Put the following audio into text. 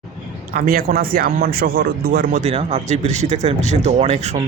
আমি এখন আছি আম্মান শহর দুয়ার মদিনা। আর যে বৃষ্টি দেখছেন, বৃষ্টি কিন্তু অনেক সুন্দর।